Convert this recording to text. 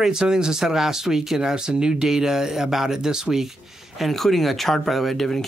Some things I said last week, and I have some new data about it this week, and including a chart, by the way, at Dividend.